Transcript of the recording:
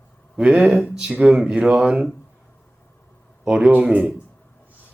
왜 지금 이러한 어려움이